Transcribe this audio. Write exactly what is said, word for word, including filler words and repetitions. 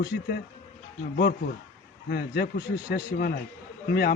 খুশিতে ভরপুর, হ্যাঁ, যে খুশির শেষ সীমা নাই। আমি।